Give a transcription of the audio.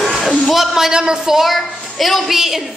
What my number 4? It'll be.